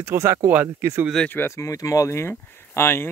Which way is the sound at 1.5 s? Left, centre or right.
Left.